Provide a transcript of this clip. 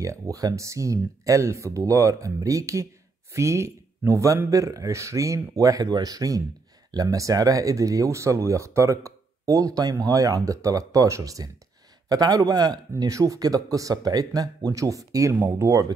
150 ألف دولار أمريكي في نوفمبر 2021 لما سعرها قدر يوصل ويخترق all time high عند ال 13 سنت. فتعالوا بقى نشوف كده القصة بتاعتنا ونشوف إيه الموضوع.